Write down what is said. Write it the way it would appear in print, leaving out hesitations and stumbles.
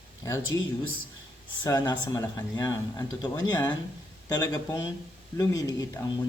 LGUs sa nasa Malacanang. Ang totoo niyan, talaga pong lumiliit ang mundo.